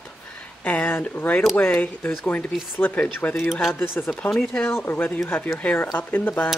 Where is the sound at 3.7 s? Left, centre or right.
Left.